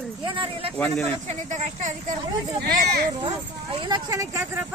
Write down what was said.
ಏನಾರು ಎಲೆಕ್ಷನ್ ಇದ್ದಾಗ ಅಷ್ಟೇ ಅಧಿಕಾರಿಗಳು ಬೇಕು. ಎಲೆಕ್ಷನ್ ಗೆದ್ರಪ್ಪ.